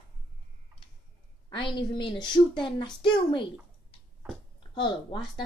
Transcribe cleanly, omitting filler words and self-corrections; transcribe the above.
I ain't even mean to shoot that and I still made it. Hold up, watch that.